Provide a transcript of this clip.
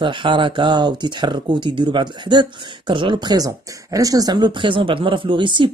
الحركة وتيتحركوا وتيديروا بعض الأحداث، كنرجعوا لل présent. علاش كنستعملوا ال présent بعض المرة في le récit؟